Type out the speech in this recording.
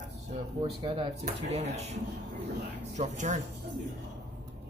So 4 Skydive, take 2 damage. Draw for turn.